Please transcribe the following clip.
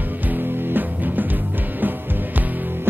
(no speech)